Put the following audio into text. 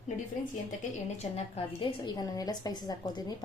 ನೋಡಿ ಫ್ರೆಂಡ್ಸ್, ಎಂತಕ್ಕೆ ಎಣ್ಣೆ ಚೆನ್ನಾಗಿ ಕಾದಿದೆ. ಸೊ ಈಗ ನಾನೆಲ್ಲ ಸ್ಪೈಸಸ್ ಹಾಕೋತೀನಿ.